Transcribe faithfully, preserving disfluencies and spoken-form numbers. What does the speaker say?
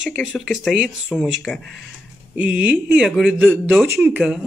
Все-таки стоит сумочка. И я говорю: доченька,